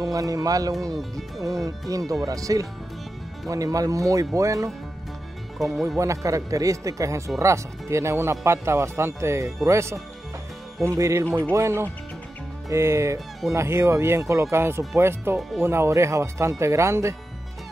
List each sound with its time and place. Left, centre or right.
0.0 s speech: right
5.6 s speech: centre
5.9 s speech: right